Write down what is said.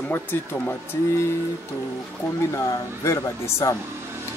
Mwa ti tomati, tokomi na vers ba décembre.